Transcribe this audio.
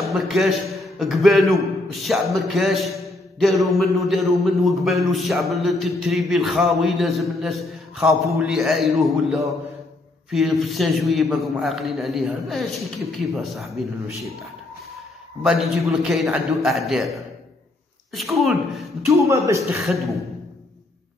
ما كاش قبالو الشعب، ما كاش داروا منه وقبالو الشعب ال tribune خاوي، لازم الناس خافوا اللي عايلوه ولا في 5 juillet باكم عاقلين عليها. ماشي كيف كيف صاحبي الشيطان. بعد يجي يقول لك كاين عنده أعداء. شكون نتوما باش تخدموا؟